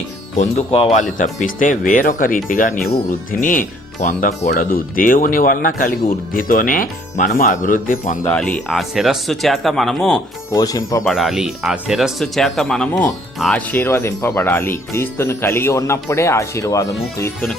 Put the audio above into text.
పొందుకోవాలి తప్పిస్తే వేరొక రీతిగా నీవు వృద్ధిని పొందకూడదు. దేవుని వలన కలిగి వృద్ధితోనే మనము అభివృద్ధి పొందాలి. ఆ శిరస్సు చేత మనము పోషింపబడాలి. ఆ శిరస్సు చేత మనము ఆశీర్వదింపబడాలి. క్రీస్తుని కలిగి ఉన్నప్పుడే ఆశీర్వాదము, క్రీస్తుని